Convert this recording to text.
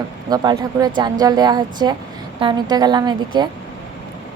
গোপাল ঠাকুরের চান জল দেওয়া হচ্ছে, তাও নিতে গেলাম এদিকে।